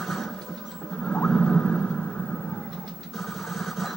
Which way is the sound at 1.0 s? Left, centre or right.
Centre.